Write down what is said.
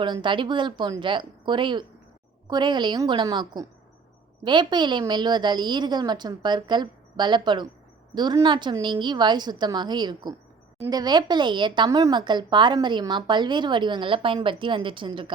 தடிப்புகள் போன்ற குறைகளையும் குணமாக்கும். வேப்ப இலை மெல்லுவதால் ஈறுகள் மற்றும் பற்கள் பலப்படும். துர்நாற்றம் நீங்கி வாய் சுத்தமாக இருக்கும். இந்த வேப்பிலையை தமிழ் மக்கள் பாரம்பரியமாக பல்வேறு வடிவங்களில் பயன்படுத்தி வந்துட்டு இருந்திருக்காங்க.